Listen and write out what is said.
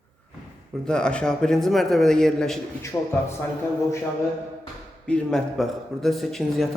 Burada aşağı birinci mərtəbədə yerləşir iki otaq, sanitar qovşağı, bir mətbəx. Burada isə ikinci yataq.